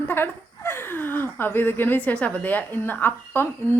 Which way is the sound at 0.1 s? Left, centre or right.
Left.